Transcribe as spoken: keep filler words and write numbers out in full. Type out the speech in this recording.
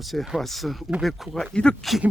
곳에 와서 우백호가 이렇게.